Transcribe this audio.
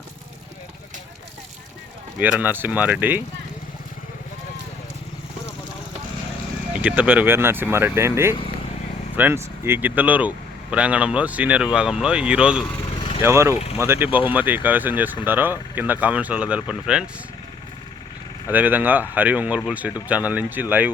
వీర నరసింహారెడ్డి. ఈ గిత్త పేరు వీర నరసింహారెడ్డి అండి. ఫ్రెండ్స్, ఈ గిద్దలూరు ప్రాంగణంలో సీనియర్ విభాగంలో ఈరోజు ఎవరు మొదటి బహుమతి కైవసం చేసుకుంటారో కింద కామెంట్స్లలో తెలపండి ఫ్రెండ్స్. అదేవిధంగా Hari Ongole bulls YouTube channel నుంచి లైవ్.